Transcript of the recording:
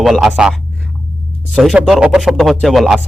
ওয়াল আসাহ। সহি শব্দর অপর শব্দ হচ্ছে ওয়াল।